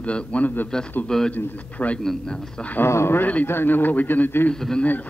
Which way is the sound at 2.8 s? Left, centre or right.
Left.